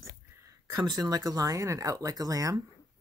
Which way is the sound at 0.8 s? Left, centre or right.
Right.